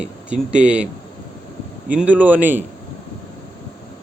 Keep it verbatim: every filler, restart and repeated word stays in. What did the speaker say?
తింటే ఇందులోని.